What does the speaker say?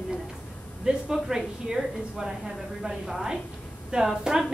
Minutes. This book right here is what I have everybody buy. The front